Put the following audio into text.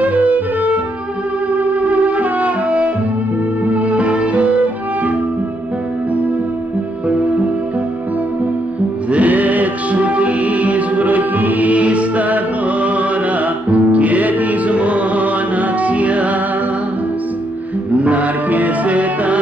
Δέξου της βροχής τα δώρα και της μοναξιάς, ν' έρχεσαι.